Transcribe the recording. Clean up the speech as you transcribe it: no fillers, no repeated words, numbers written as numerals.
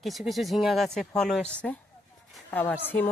কিছু কিছু ঝিঙা গাছে ফলও এসছে, আবার সিমও।